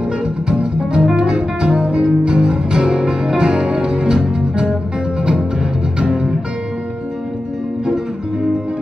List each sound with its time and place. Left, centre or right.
0.2 s music: right
5.9 s music: right